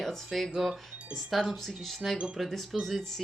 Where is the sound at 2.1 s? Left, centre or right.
Centre.